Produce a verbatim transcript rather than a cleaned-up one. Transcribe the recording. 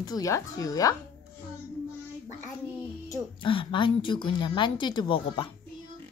만두야, 지우야? 만두. 아, 만두구나. 만두도 먹어봐.